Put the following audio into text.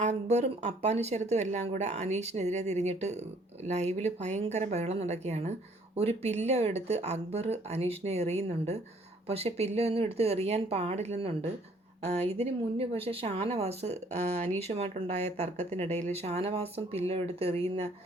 അക്ബറും അപ്പാനി ശരത്തും എല്ലാം കൂടെ അനീഷിനെതിരെ തിരിഞ്ഞിട്ട് ലൈവിൽ ഭയങ്കര ബഹളം നടക്കുകയാണ്. ഒരു പില്ലോ എടുത്ത് അക്ബർ അനീഷിനെ എറിയുന്നുണ്ട്. പക്ഷേ പില്ലോ ഒന്നും എടുത്ത് എറിയാൻ പാടില്ലെന്നുണ്ട്. ഇതിന് മുന്നേ പക്ഷേ ഷാനവാസ് അനീഷുമായിട്ടുണ്ടായ തർക്കത്തിനിടയിൽ ഷാനവാസും പില്ലോ എടുത്ത് എറിയുന്ന.